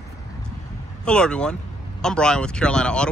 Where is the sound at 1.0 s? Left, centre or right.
Centre.